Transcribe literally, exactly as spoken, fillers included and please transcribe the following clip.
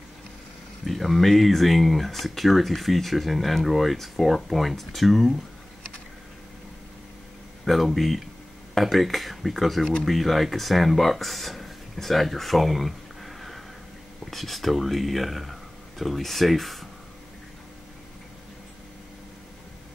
The amazing security features in Android four point two. That'll be epic because it will be like a sandbox inside your phone, which is totally, uh, totally safe.